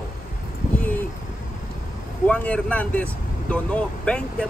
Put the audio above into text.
Y Juan Hernández donó $20.